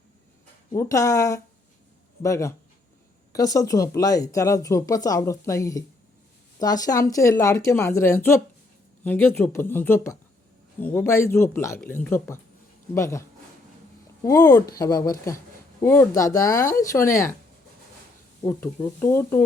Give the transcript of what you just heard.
उठा. बघा कसं झोपलाय, त्याला झोपच आवरत नाही आहे. तर असे आमचे लाडके मांजरे. झोप म्हणजे झोपून झोपा गो बाई, झोप लागले, झोपा. बघा, उठ. हा बघ बरं का, उठ दादा सोन्या, उठ उठ उठ.